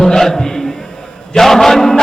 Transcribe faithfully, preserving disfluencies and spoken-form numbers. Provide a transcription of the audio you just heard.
অপরাধী। জাহান্নাম।